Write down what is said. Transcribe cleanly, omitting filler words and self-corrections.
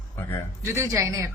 Okay. Do you think jainib?